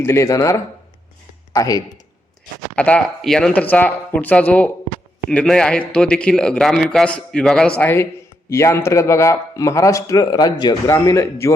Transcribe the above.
दिले जाणार आहेत. आता यानंतरचा पुढचा जो निर्णय आहे तो देखील ग्रामविकास विभागाचाच आहे. या अंतर्गत बघा, महाराष्ट्र राज्य ग्रामीण जीवन.